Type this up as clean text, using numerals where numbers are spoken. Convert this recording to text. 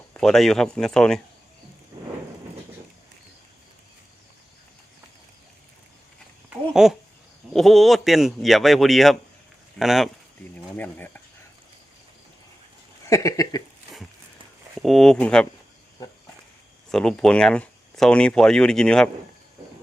พอได้อยู่ครับในเช้านี้ โอ้โห เต้นเหยียบไว้พอดีครับ อันนะครับ ตีนนี่มาแม่นแท้ โอ้ คุณครับ สรุปผลงานเช้านี้พออยู่ได้กินอยู่ครับ